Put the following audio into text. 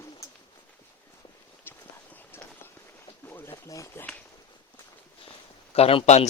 बोलत नाही काय. कारण.